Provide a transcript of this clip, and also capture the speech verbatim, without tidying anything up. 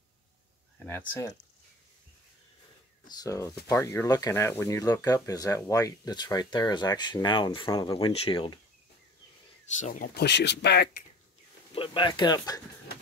And that's it. So the part you're looking at when you look up is that white that's right there is actually now in front of the windshield. So I'm gonna push this back, put it back up.